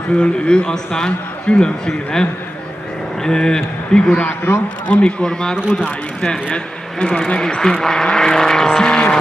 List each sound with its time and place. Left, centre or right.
0.2 s a man's voice: centre
3.3 s speech: centre
4.5 s speech: left
4.8 s a man's voice: left
5.2 s speech: centre
5.6 s speech: centre
6.2 s a man's voice: centre
8.7 s vehicle: centre